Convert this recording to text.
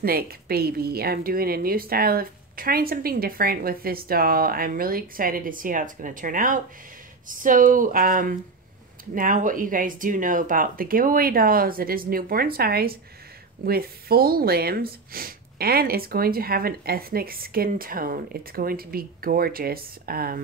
Ethnic baby. I'm doing a new style of trying something different with this doll. I'm really excited to see how it's going to turn out. So now what you guys do know about the giveaway doll is it is newborn size with full limbs, and it's going to have an ethnic skin tone. It's going to be gorgeous.